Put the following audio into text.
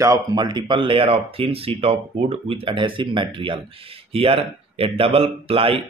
Of multiple layer of thin sheet of wood with adhesive material. Here a double ply.